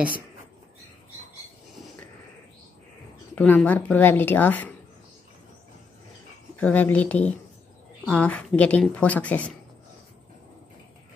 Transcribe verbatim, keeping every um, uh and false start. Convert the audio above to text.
Two number probability of probability of getting four success.